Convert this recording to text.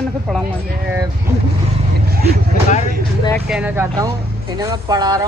फिर पढ़ाऊंगा। मैं कहना चाहता हूँ, इन्हें मैं पढ़ा रहा हूँ।